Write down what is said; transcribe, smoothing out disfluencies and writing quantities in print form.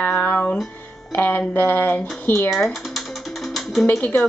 And then here, you can make it go